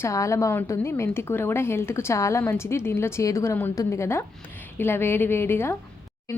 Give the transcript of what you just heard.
చాలా బాగుంటుంది. మెంతి కూర కూడా హెల్త్కు చాలా మంచిది. దీనిలో చేదు గుణం ఉంటుంది కదా. ఇలా వేడి వేడిగా.